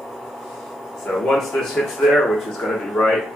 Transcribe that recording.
So once this hits there, which is going to be right